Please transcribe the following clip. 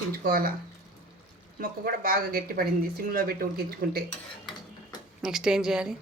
ఉడికించుకోవాలా. ముక్క కూడా బాగా గట్టి పడింది సిమ్లో పెట్టి ఉడికించుకుంటే. నెక్స్ట్ ఏం చేయాలి?